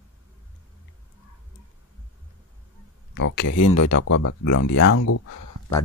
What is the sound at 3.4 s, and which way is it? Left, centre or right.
Speech, left.